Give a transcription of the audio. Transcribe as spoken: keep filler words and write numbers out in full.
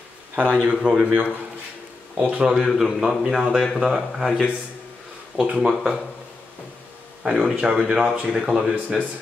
Herhangi bir problemi yok. Oturabilir durumda. Binada, yapıda herkes oturmakta. Hani on iki ay boyunca rahat bir şekilde kalabilirsiniz.